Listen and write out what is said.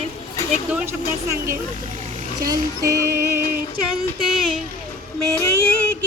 एक दोन शब्दात सांगेन. चलते चलते मेरे ये.